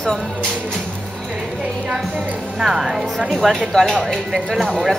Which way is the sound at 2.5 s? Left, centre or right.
Centre.